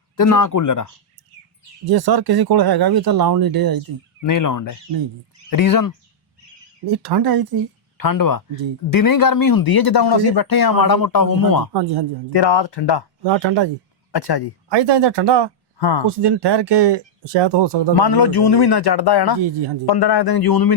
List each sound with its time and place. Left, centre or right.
0.2 s speech: left
1.8 s speech: right
4.2 s speech: left
6.8 s speech: right
7.9 s speech: left
11.7 s speech: right
12.3 s speech: left
13.2 s speech: right
14.1 s speech: left
14.7 s speech: right
15.8 s speech: left
16.0 s speech: right
17.9 s speech: left